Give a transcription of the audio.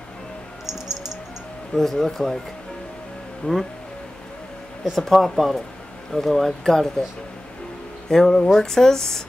What does it look like? It's a pop bottle, although I've got it. And what it works as?